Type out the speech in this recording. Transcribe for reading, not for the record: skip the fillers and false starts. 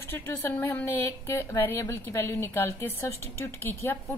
Substitution में हमने एक वेरिएबल की वैल्यू निकाल के सब्स्टिट्यूट की थी, अब पुट।